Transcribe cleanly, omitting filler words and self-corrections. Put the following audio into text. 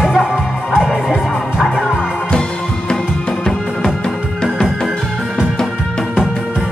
세상, 밝은 세상 가자.